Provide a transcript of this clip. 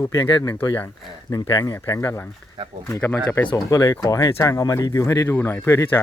เพียงแค่หนึ่งตัวอย่างหนึ่งแผงเนี่ยแผงด้านหลัง ครับผม นี่กำลังจะไปส่งก็เลยขอให้ช่างเอามารีวิวให้ได้ดูหน่อยเพื่อที่จะ